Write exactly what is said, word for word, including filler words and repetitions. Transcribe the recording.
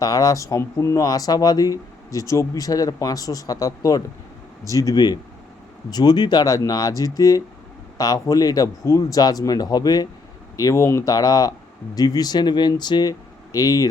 তারা সম্পূর্ণ আশাবাদী যে চব্বিশ হাজার পাঁচশো সাতাত্তর জিতবে। যদি তারা না জিতে, তাহলে এটা ভুল জাজমেন্ট হবে এবং তারা ডিভিশন বেঞ্চে এই।